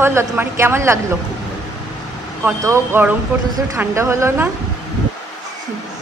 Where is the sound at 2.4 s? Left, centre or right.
Centre.